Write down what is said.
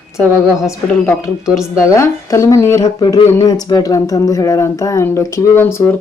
So ಅವಾಗ hospital doctor ತೋರಿಸಿದಾಗ ತಲೆ ಮೇಲೆ ನೀರ್ ಹಾಕ್ಬೇಡ್ರಿ, ಎಣ್ಣೆ ಹಚ್ಬೇಡ್ರಿ ಅಂತಂದು ಹೇಳ್ಯಾರ ಅಂತ. ಅಂಡ್ ಕಿವಿ ಒಂದ್ ಸೋರ್.